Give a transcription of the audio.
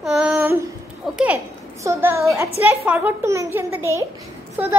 Okay, so actually I forgot to mention the date. So the